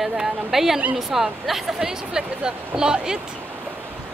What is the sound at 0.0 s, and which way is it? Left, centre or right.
A woman's voice, centre.